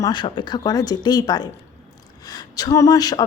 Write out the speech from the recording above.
মাস অপেক্ষা করা যেতেই পারে। 6 মাস।